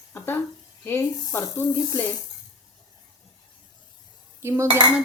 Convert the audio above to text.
आता हे परतून घेतले की मग यामध्ये.